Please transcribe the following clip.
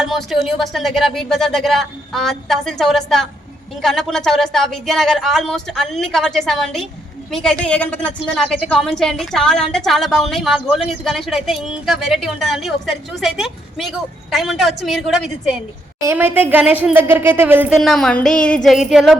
Almost new bus stand దగ్గర, beat Bazar దగ్గర, తహసీల్ చౌరస్తా, ఇంకా అన్నపూర్ణ చౌరస్తా, విద్యానగర్ ఆల్మోస్ట్ అన్ని కవర్ చేసామండి. మీకైతే ఏ గణపతి నచ్చిందో నాకైతే కామెంట్ చేయండి. చాలా అంటే చాలా బాగున్నాయి. మా గోల్డెన్ యూత్ గణేశుడు అయితే ఇంకా వెరైటీ ఉంటుందండి. ఒకసారి చూసి అయితే మీకు టైం ఉంటే వచ్చి మీరు కూడా విజిట్ చేయండి. మేమైతే గణేషుని దగ్గరికి అయితే వెళ్తున్నామండి. ఇది జగిత్యాలలో.